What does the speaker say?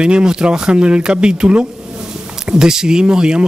Veníamos trabajando en el capítulo, decidimos, digamos,